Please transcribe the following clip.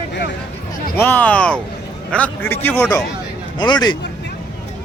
വാവ്, എടാ കിടുക്കി ഫോട്ടോ മോളോടി.